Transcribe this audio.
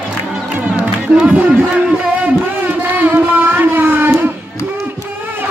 उस झंडे दी महिमा न्यारी।